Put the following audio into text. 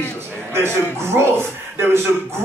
There's a growth. There is a growth.